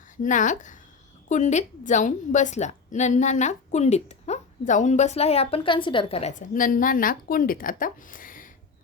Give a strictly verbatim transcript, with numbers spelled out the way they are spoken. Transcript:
नाग कुंडीत जाऊन बसला. नन्हा नाग कुंडीत हां जाऊन बसला हे आपण कन्सिडर करायचं. नन्हा नाग कुंडीत. आता.